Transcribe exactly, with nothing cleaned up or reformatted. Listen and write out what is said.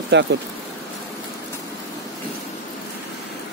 Так вот.